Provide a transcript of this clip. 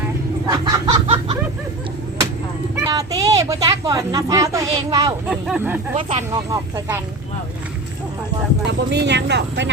เจ้าตี้บ่จักบ่อนนะสาวตัวเองเว้านี่ หัวสั่นงอกๆ ใส่กัน แต่บ่มีหยังดอก ไปน